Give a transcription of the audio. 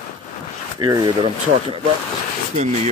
area that I'm talking about within the